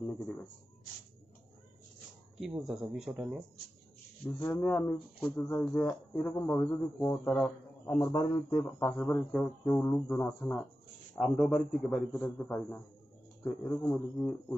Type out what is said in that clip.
Negative আছে। কি বলতেছো বিষয়টা নিয়ে? বিষয় নিয়ে আমি কইতে চাই যে এরকম ভাবে যদি তারা আমার বাড়িতে পাশের বাড়ির কেউ কেউ লোকজন আসে না, আমরাও বাড়ির থেকে বাড়িতে যেতে পারি না, তো এরকম হলে কি?